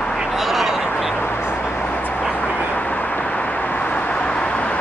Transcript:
Oh, okay. That's pretty good.